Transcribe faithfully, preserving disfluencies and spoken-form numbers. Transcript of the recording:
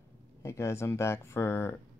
Hey guys, I'm back for